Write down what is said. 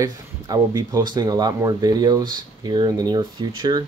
I will be posting a lot more videos here in the near future.